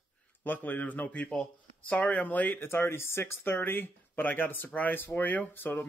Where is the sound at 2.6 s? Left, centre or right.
Left.